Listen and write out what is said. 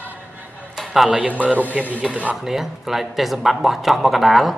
តោះឥឡូវយើងមើលរូបភាពយឺតៗទាំងអស់គ្នាកន្លែងទេសសម្បត្តិបោះចោះមកកដាល។